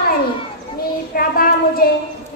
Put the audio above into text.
నీ ప్రభాముజే.